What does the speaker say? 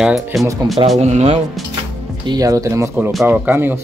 Ya hemos comprado uno nuevo y ya lo tenemos colocado acá, amigos.